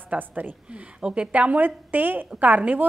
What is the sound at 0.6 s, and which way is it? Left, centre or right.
A woman's voice, right.